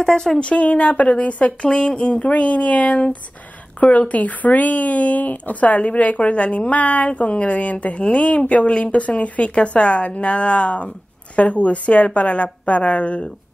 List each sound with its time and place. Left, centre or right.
0.0 s speech: left
0.4 s speech: left